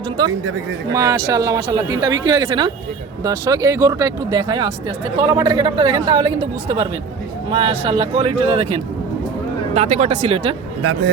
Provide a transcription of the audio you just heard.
পর্যন্ত? মাশাআল্লাহ মাশাআল্লাহ, তিনটা বিক্রি হয়ে গেছে না? দর্শক এই গরুটা একটু দেখায় আস্তে আস্তে, তলাবাটের গেটআপটা দেখেন তাহলে কিন্তু বুঝতে পারবেন। মাশাআল্লাহ, কোয়ালিটিটা দেখেন। দাঁতে কয়টা ছিল এটা? দাঁতে।